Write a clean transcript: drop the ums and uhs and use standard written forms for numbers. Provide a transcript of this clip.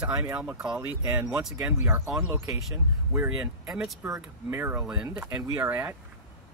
I'm Al McCauley, and once again we are on location. We're in Emmitsburg, Maryland, and we are at?